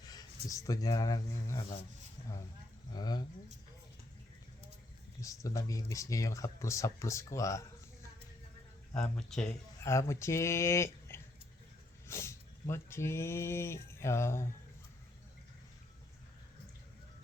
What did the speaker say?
Gusto niya ng ano, gusto namimiss niya yung haplos-haplos ko ah. Ah, Mochi. Ah, Mochi. Mochi. Ah.